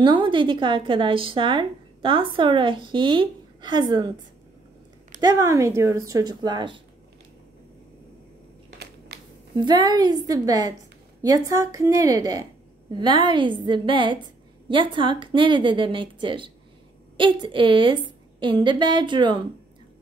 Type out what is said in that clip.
No dedik arkadaşlar. Daha sonra he hasn't. Devam ediyoruz çocuklar. Where is the bed? Yatak nerede? Where is the bed? Yatak nerede demektir. It is in the bedroom.